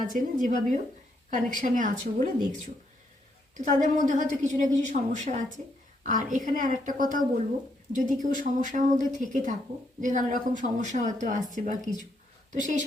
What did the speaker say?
চেনা যেভাবে হোক কানেকশানে আছো বলে দেখছো, তো তাদের মধ্যে হয়তো কিছু না কিছু সমস্যা আছে। আর এখানে আর একটা কথাও বলবো, যদি কেউ সমস্যার মধ্যে থেকে থাকো, যে নানা রকম সমস্যা হয়তো আসছে বা কিছু, তো সেই